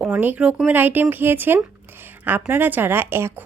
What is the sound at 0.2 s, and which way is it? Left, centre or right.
A woman's voice, right.